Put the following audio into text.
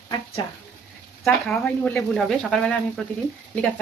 আচ্ছা, চা খাওয়া হয়নি বললে ভুল হবে। সকালবেলা আমি প্রতিদিন লিকার চা।